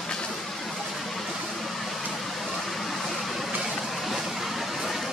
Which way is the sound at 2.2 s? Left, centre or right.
Centre.